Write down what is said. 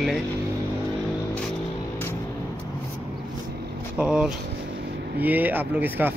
ले। और ये आप लोग इसका।